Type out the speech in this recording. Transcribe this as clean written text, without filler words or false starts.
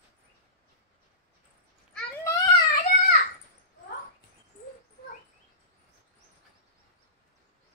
അമ്മേ, ആരോ?